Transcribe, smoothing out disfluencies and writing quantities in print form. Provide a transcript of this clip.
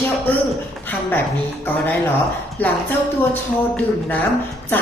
ยลอึ้งทำแบบนี้ก็ได้เหรอ หลังเจ้าตัวโชว์ดื่มน้ำจาก